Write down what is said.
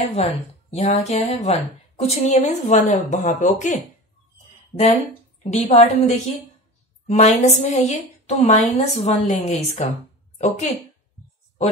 1, यहाँ क्या है 1, कुछ नहीं है मीन्स 1 है वहां पे। Okay, then D part में देखिए माइनस में है ये, तो -1 लेंगे इसका। ओके, और।